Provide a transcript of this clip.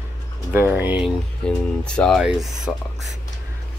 Varying in size socks.